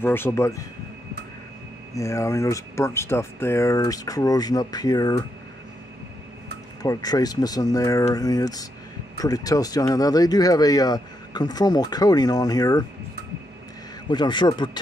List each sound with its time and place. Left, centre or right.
0.0 s speech: centre
2.0 s speech: centre
6.8 s speech: centre
14.0 s a man's voice: centre